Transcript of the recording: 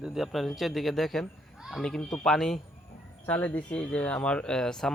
যদি আপনার নিচের দিকে দেখেন, আমি কিন্তু পানি চালে দিছি যে আমার।